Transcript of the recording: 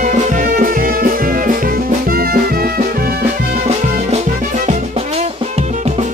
(no speech)